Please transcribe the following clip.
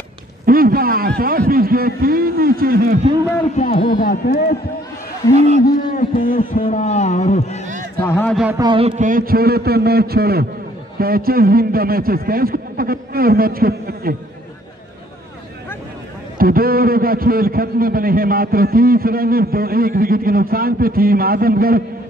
इस बार short pitch गेंद, तीन नीचे है फील्डर, क्या होगा? कैच, लीजिए, कैच छोड़ा। और कहा जाता है कैच छोड़ो तो मैच छोड़ो, catches win the matches। Catch को पकड़िए और मैच को पकड़िए। तो 2 ओवरों का खेल खत्म, बने हैं मात्र 30 रन, 2-1 विकेट के नुकसान पे टीम आजमगढ़।